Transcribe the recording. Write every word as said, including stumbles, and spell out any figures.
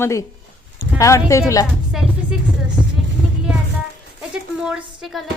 मध्ये काय वाटतंय तुला? Selfie six stick निघली आता. त्याच्यात मोड्सचे कलर.